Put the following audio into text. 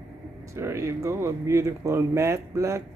There you go, a beautiful matte black.